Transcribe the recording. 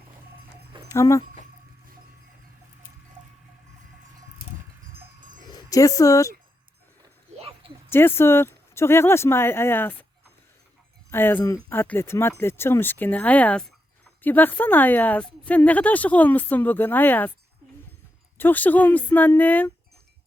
Aman. Cesur. Cesur. Çok yaklaşma Ayaz. Ayaz'ın atleti matlet çıkmış yine Ayaz. Bir baksana Ayaz. Sen ne kadar şık olmuşsun bugün Ayaz. Çok şık olmuşsun annem.